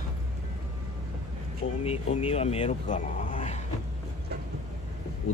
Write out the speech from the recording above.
海は見えるかな。